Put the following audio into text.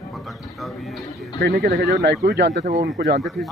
पता किया भी ये कहीं ना कहीं देखा जाए नाइक को भी जानते थे, वो उनको जानते थे।